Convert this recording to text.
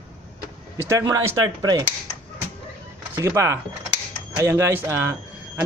Start mo lang, start pre. Sige pa. Ayan guys,